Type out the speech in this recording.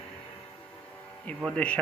E vou deixar.